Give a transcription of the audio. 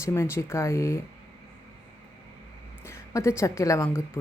ಹಸಿಮೆಣ್ಸಿಕಾಯಿ ಮತ್ತು ಚಕ್ಕೆ ಲವಂಗದ ಪುಡಿ.